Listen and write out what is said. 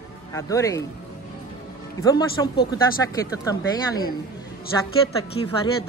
Adorei. E vou mostrar um pouco da jaqueta também, Aline. Jaqueta aqui, variedade.